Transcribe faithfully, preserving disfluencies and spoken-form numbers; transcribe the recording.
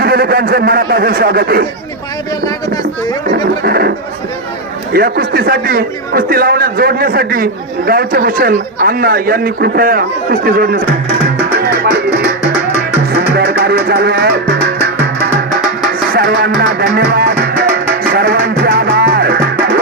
दिले, त्यांचं मनापासून स्वागत आहे. या कुस्तीसाठी कुस्ती लावण्यात जोडण्यासाठी गावचे भूषण अण्णा यांनी कृपया कुस्ती जोडण्यासाठी. सुंदर कार्य चालू आहे. सर्वांना धन्यवाद, सर्वांचे आभार.